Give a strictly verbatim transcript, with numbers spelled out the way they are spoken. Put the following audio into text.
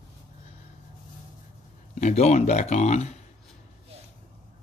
Now going back on.